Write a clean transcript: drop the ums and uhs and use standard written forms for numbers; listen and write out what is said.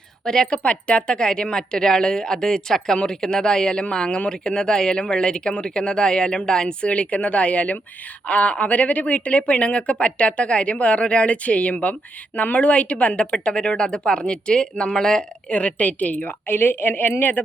ഒരാൾക്ക് പറ്റാത്ത കാര്യം മറ്റൊരാൾ അത് ചക്ക മുറിക്കുന്നതായാലും മാങ്ങ മുറിക്കുന്നതായാലും വെള്ളരിക്ക മുറിക്കുന്നതായാലും ഡാൻസ് കളിക്കുന്നതായാലും അവരവർ വീട്ടിലെ പെണ്ണുങ്ങൾക്ക് പറ്റാത്ത കാര്യം വേറൊരാൾ ചെയ്യുമ്പം നമ്മളുമായിട്ട് ബന്ധപ്പെട്ടവരോട് അത് പറഞ്ഞിട്ട് നമ്മളെ ഇറിറ്റേറ്റ് ചെയ്യുക. അതിൽ എന്നെ അത്.